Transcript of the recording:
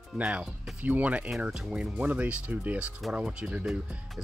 Now, if you want to enter to win one of these two discs, what I want you to do is